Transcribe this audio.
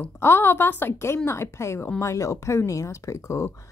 Oh, that's that game that I play on My Little Pony. That's pretty cool.